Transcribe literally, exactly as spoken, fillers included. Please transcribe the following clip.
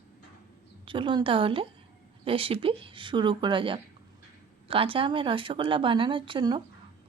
চলুন তাহলে রেসিপি শুরু করা যাক। কাঁচা আমের রসগোল্লা বানানোর জন্য।